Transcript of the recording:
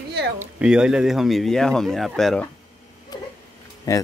Y hoy le dijo mi viejo, mira, pero.